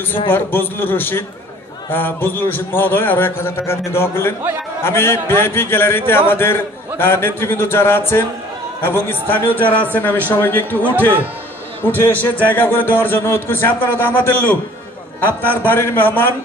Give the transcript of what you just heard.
Super Bazlur Rashid মহোদয় আরো 1000 টাকা দিয়ে দোয়া করলেন। আমি ভিআইপি গ্যালারিতে আমাদের নেতৃবৃন্দ যারা আছেন এবং স্থানীয় যারা আছেন, আমি সবাইকে একটু উঠে উঠে এসে জায়গা করে দেওয়ার জন্য অনুরোধ করছি। আপনারা তো আমাদের লোক, আপনার বাড়ির মেহমান।